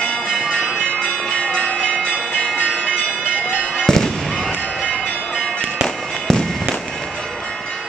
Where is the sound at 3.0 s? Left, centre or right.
Left.